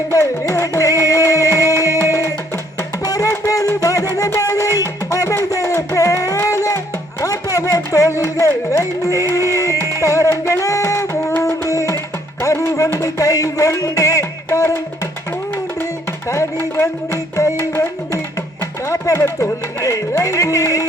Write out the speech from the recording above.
பரம்பொருள் வதனமதை அமைந்தது போல காப்பவர் தொழில்கள் ஐந்து. கரங்களோ மூன்று, கனி கொண்டு கை கொண்டு, கரம் மூன்று, கனி கொண்டு கை கொண்டு காப்பவர் தொழில்கள் ஐந்து.